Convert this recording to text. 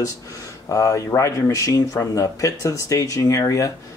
You ride your machine from the pit to the staging area.